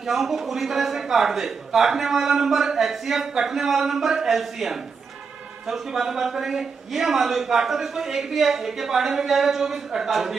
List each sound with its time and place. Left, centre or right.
0.0 s a man's voice: centre